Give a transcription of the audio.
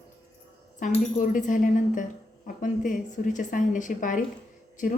चांगली कोरडी झाल्यानंतर आपण ते सुरीच्या साहाय्याने अशी बारीक चिरून.